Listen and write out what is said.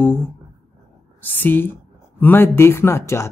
See, मैं देखना चाहता।